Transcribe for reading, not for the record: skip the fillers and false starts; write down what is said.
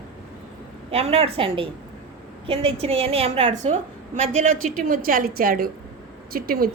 Emeralds అండి. కింద ఇచ్చినవన్నీ emeralds, మధ్యలో చిట్టి ముత్యాలు ఇచ్చాడు, చిట్టి ముత్యాలు.